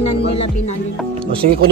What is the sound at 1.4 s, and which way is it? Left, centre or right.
Speech, right.